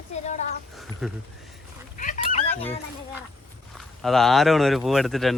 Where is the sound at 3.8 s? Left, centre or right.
Centre.